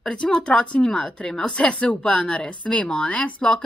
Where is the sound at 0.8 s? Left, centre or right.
Left.